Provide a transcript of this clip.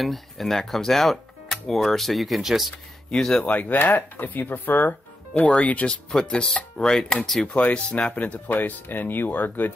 And that comes out, or so you can just use it like that if you prefer, or you just put this right into place, snap it into place, and you are good.